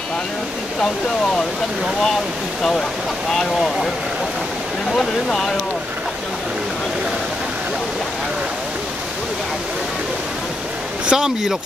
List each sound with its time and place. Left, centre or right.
3.3 s speech: centre
4.9 s speech: centre
11.1 s speech: centre